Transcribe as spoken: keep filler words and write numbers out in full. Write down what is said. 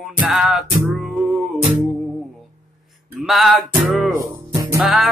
night through. My girl, my